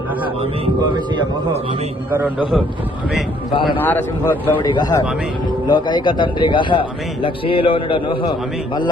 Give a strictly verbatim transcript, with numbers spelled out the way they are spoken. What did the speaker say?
స్వామి. ఇంకో విషయము. స్వామి. ఇంకా రెండు. స్వామి. బాల నారసింహోద్భవుడిగా, స్వామి. లోకైక తండ్రిగా, స్వామి. లక్ష్మీలోనుడను. స్వామి. మల్ల.